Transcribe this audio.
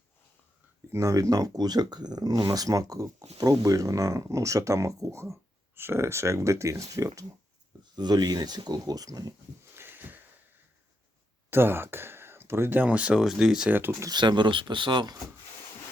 І навіть на вкус, як, ну, на смак пробуєш, вона, ну, ще та макуха. Ще як в дитинстві, от, з олійниці колгоспної. Так, пройдемося, ось дивіться, я тут в себе розписав.